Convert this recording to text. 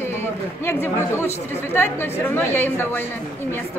Негде будет улучшить результат, но все равно я им довольна и местом.